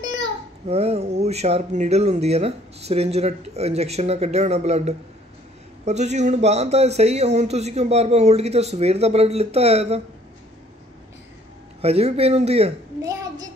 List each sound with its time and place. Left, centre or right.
0.0 s a child's voice: centre
11.8 s a child's voice: right
13.0 s a child's voice: centre